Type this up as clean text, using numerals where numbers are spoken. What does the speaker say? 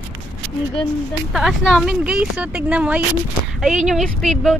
Ang ganda. Ang taas namin, guys. So, tignan mo. Ayun yung speedboat.